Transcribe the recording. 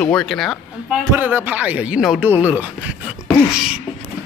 Working out. Put it up higher. You know, do a little. Whoosh.